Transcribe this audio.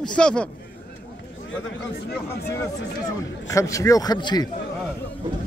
مصطفى. هذا ب 550 السي زيتوني. 550.